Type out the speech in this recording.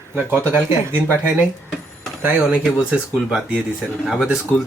না, গতকালকে একদিন পাঠায় নাই, তাই অনেকে বলছে স্কুল বাদ দিয়ে দিছেন। আমাদের স্কুল।